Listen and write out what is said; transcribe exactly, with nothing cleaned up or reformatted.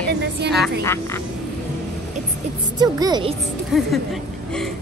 Tentación, it's it's still good. It's, it's